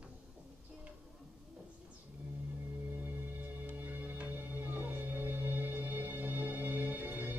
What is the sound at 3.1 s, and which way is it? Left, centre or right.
Music, right.